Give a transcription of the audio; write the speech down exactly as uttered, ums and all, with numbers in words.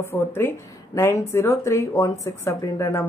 Four three nine zero three one six அப்படின்ற number.